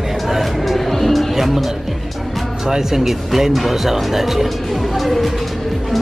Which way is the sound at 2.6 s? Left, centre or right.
Right.